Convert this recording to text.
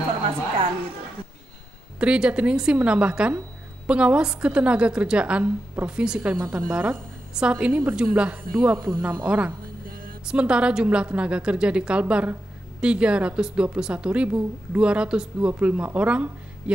Informasikan gitu. Tri Jatiningsih menambahkan, pengawas ketenagakerjaan Provinsi Kalimantan Barat saat ini berjumlah 26 orang. Sementara jumlah tenaga kerja di Kalbar 321.225 orang.